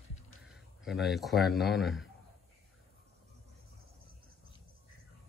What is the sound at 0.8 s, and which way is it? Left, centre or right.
Speech, centre.